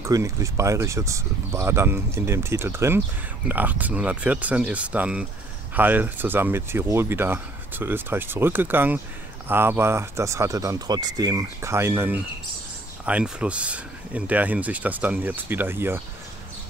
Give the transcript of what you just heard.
Königlich Bayerisches war dann in dem Titel drin. Und 1814 ist dann Hall zusammen mit Tirol wieder zu Österreich zurückgegangen. Aber das hatte dann trotzdem keinen Einfluss in der Hinsicht, dass dann jetzt wieder hier